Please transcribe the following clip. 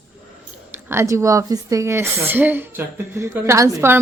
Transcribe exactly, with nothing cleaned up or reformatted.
আজ অফিস থেকে এসছে। চারটের থেকে। ট্রান্সফার।